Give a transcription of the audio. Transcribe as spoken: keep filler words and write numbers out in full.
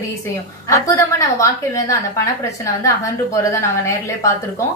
செய்யும். அற்புதமா நம்ம வாழ்க்கையில இருந்து அந்த பண பிரச்சனை வந்து அகன்று போறதை நாங்க நேர்லயே பார்த்திருக்கோம்.